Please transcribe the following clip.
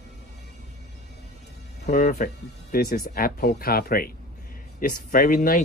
Perfect. This is Apple CarPlay. It's very nice.